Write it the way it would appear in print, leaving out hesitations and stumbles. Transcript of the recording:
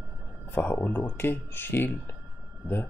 فهقول له okay شيل ده.